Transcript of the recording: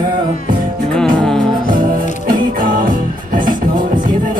Girl, you can move what we call. Let's go, let's give it.